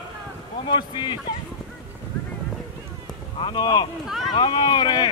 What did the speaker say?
Pomôž si! Áno, hlava hore!